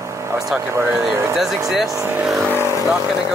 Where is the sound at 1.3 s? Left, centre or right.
Centre.